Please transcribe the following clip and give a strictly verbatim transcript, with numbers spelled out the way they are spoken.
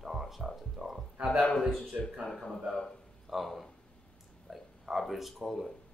Don, shout out to Don. How'd that relationship kind of come about? Um, like High Bridge calling.